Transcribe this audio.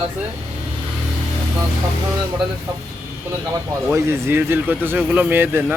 আছে, আপনার সব ধরনের মডেলের সব ফোনের কাভার পাওয়া যাবে। ওই যে ঝিল ঝিল করতেছে ওগুলো মেয়েদের না?